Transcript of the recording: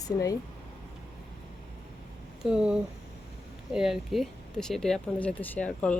নাই। তো এই আর কি, তো সেটাই আপনাদের সাথে শেয়ার করলাম।